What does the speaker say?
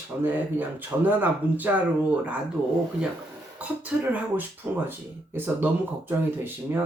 전에 그냥 전화나 문자로라도 그냥 커트를 하고 싶은 거지. 그래서 너무 걱정이 되시면.